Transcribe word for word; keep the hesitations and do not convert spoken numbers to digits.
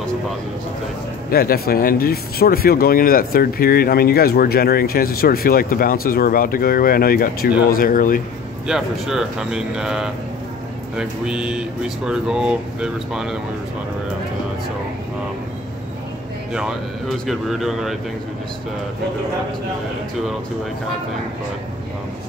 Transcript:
Some positives to take. Yeah, definitely. And did you sort of feel going into that third period? I mean, you guys were generating chances. You sort of feel like the bounces were about to go your way. I know you got two Yeah. goals there early. Yeah, for sure. I mean, uh, I think we, we scored a goal, they responded, and we responded right after that. So, um, you know, it was good. We were doing the right things. We just uh, maybe a little too, too little, too late kind of thing. But, um,